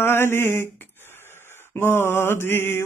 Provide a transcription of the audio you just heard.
عليك ماضي.